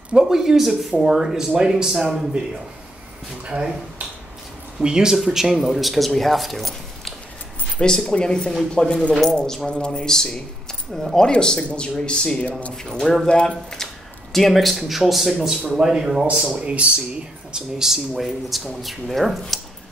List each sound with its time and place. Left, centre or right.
0.1 s speech: centre
4.7 s speech: centre
7.8 s speech: centre
12.7 s speech: centre
13.3 s speech: centre
14.3 s speech: centre
16.5 s speech: right; by 19.6 s centre